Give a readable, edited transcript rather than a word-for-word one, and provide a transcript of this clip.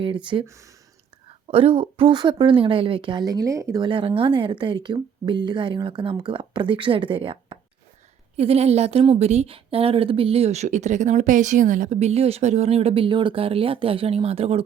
മേടിച്ച് ഒരു പ്രൂഫ് എപ്പോഴും നിങ്ങളുടെ കയ്യിൽ വെക്കുക. അല്ലെങ്കിൽ ഇതുപോലെ ഇറങ്ങാൻ നേരത്തായിരിക്കും ബില്ല് കാര്യങ്ങളൊക്കെ നമുക്ക് അപ്രതീക്ഷിതമായിട്ട് തരിക. ഇതിനെല്ലാത്തിനും ഉപരി ഞാൻ അവരുടെ അടുത്ത് ബില്ല് ചോദിച്ചു. ഇത്രയൊക്കെ നമ്മൾ പേ ചെയ്യുന്നതല്ലേ. അപ്പോൾ ബില്ല് ചോദിച്ചപ്പോൾ അവർ പറഞ്ഞു ഇവിടെ ബില്ല് കൊടുക്കാറില്ല, അത്യാവശ്യമാണെങ്കിൽ മാത്രമേ.